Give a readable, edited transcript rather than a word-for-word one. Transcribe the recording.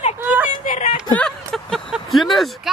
Quítense, rata. ¿Quién es?